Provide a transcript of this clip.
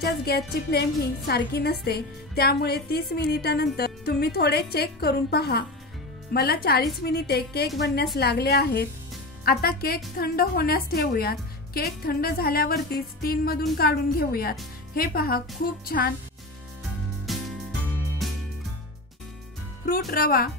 गॅसची फ्लेम ही सारखी नसते, त्यामुळे 30 मिनिटानंतर तुम्ही थोडे चेक करून पहा. मला 40 मिनिटे केक बनण्यास लागले आहेत. आता केक थंड होण्यास ठेवूयात. केक थंड झाल्यावरतीच टीनमधून काढून घेऊयात. हे पहा, खूप छान फ्रूट रवा.